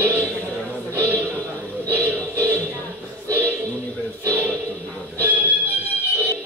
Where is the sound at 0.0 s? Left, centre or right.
Right.